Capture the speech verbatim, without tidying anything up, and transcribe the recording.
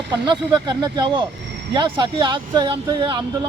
पन्नास रुपये करण्यात यावं, यासाठी आजचं हे आमचं हे आंदोलन.